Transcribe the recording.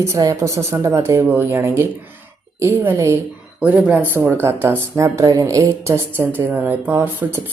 ഫീച്ചറായ പ്രൊസസ്സറിന്റെ ഭാഗത്തേക്ക് പോവുകയാണെങ്കിൽ ഈ വിലയിൽ ഒരു ബ്രാൻഡ്സും കൊടുക്കാത്ത Snapdragon 8s Gen 3 powerful.